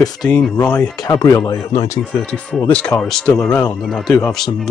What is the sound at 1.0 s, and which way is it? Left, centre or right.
Speech, left.